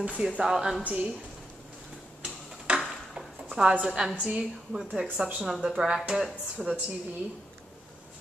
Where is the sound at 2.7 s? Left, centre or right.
Right.